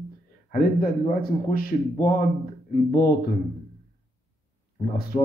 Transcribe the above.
هنبدأ دلوقتي نخش البعد الباطن، الأسرار.